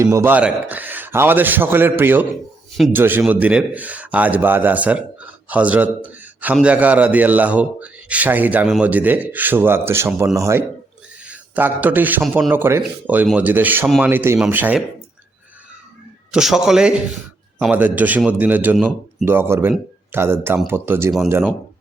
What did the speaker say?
মুবারক। আমাদের সকলের প্রিয় জসিমউদ্দিনের আজ বাদ আসার হজরত হামজাকা রাদিয়াল্লাহ শাহী জামে মসজিদে শুভ আক্ত সম্পন্ন হয়। তা আক্তটি সম্পন্ন করেন ওই মসজিদের সম্মানিত ইমাম সাহেব। তো সকলে আমাদের জসিমউদ্দিনের জন্য দোয়া করবেন, তাদের দাম্পত্য জীবন যেন।